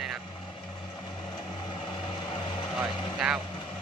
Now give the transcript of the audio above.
Này nè. Rồi sau.